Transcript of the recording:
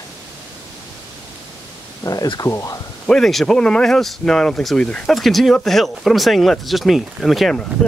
That is cool. What do you think, should I put one in my house? No, I don't think so either. Let's continue up the hill. But I'm saying let's, it's just me and the camera.